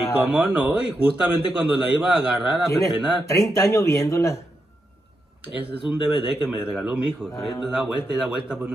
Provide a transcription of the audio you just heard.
Y cómo no, y justamente cuando la iba a agarrar a pepenar. 30 años viéndola. Ese es un DVD que me regaló mi hijo. Da vuelta y da vuelta, pues.